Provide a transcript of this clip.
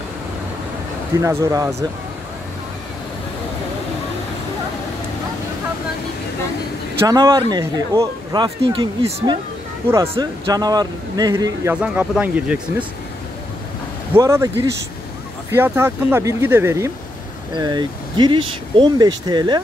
Dinozor ağzı. Canavar Nehri. O raftingin ismi burası. Canavar Nehri yazan kapıdan gireceksiniz. Bu arada giriş fiyatı hakkında bilgi de vereyim. Giriş 15 TL.